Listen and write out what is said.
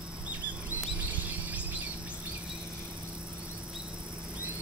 (no speech)